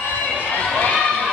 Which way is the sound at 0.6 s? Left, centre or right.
Left.